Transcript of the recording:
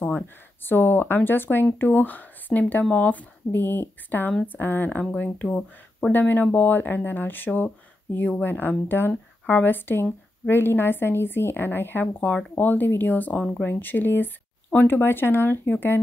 On. So I'm just going to snip them off the stems and I'm going to put them in a bowl, and then I'll show you when I'm done harvesting. Really nice and easy, and I have got all the videos on growing chilies onto my channel. You can